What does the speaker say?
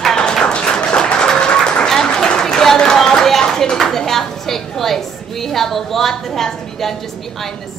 And putting together all the activities that have to take place. We have a lot that has to be done just behind the